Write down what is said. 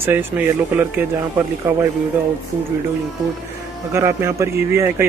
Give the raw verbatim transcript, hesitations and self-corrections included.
है इसमें yellow colour के, जहाँ पर लिखा हुआ है video output, video input. अगर आप यहाँ पर E V I का।